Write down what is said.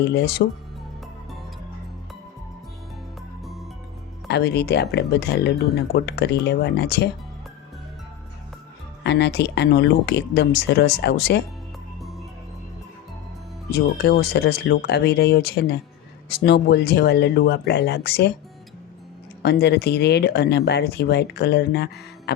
લેશું. આવી રીતે આપણે બધા લડ્ડુને કોટ કરી લેવાના છે. આનાથી આનો લુક એકદમ સરસ આવશે. જુઓ, કેવો સરસ લુક આવી રહ્યો છે ને, સ્નોબોલ જેવા લડ્ડુ આપણા લાગશે. અંદરથી રેડ અને બહારથી વ્હાઈટ કલરના.